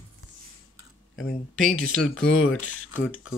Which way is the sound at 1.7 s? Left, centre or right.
Left.